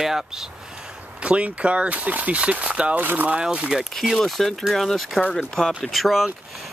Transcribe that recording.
Caps. Clean car, 66,000 miles. You got keyless entry on this car. Gonna pop the trunk.